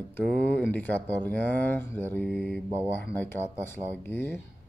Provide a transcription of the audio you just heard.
Itu indikatornya dari bawah naik ke atas lagi.